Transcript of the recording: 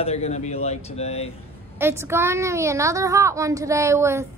They're going to be like today? It's going to be another hot one today with